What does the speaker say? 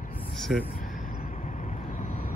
Sit.